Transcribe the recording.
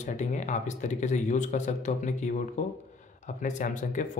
Setting है। आप इस तरीके से यूज कर सकते हो अपने कीबोर्ड को अपने सैमसंग के।